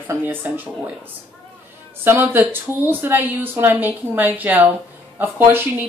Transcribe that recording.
From the essential oils. Some of the tools that I use when I'm making my gel, of course you need